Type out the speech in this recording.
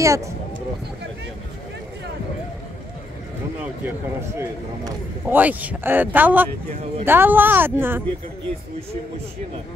Нет. Здравствуй, Татьяночка. Жена у тебя хорошеет, Роман. Ой, да ладно. Тебе как действующий мужчина.